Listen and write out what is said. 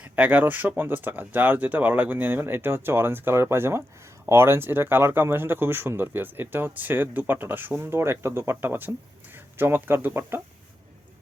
1150 টাকা। যার যেটা ভালো লাগবে নিয়ে নেবেন। এটা হচ্ছে অরেঞ্জ কালারের পায়জামা, অরেঞ্জ, এটা কালার কম্বিনেশনটা খুবই সুন্দর পিয়াস। এটা হচ্ছে দুপাট্টাটা, সুন্দর একটা দুপাট্টা পাচ্ছেন, চমৎকার দুপাট্টা।